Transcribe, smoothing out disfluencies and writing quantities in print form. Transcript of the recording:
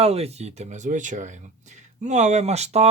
Летітиме, звичайно. Ну, але масштаб.